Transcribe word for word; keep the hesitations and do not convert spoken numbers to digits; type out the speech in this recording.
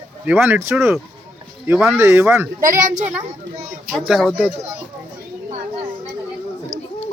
Ivan, ఇటు చూడు. Ivan the Ivan. Daddy, అంచేనా? వద్దు వద్దు వద్దు.